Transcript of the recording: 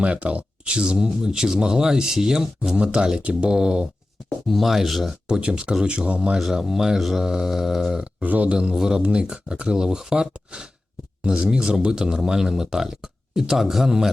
Metal. Чи змогла ECM в металіки, бо майже, потім скажу чого, майже жоден виробник акрилових фарб не зміг зробити нормальний металік. І так, Gunmetal.